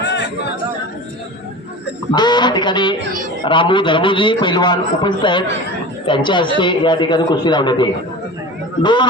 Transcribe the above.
या ठिकाणी रामू धर्मोजी पैलवान उपस्थित आहेत, त्यांच्या हस्ते या ठिकाणी कुस्ती लावण्यात येईल. 2.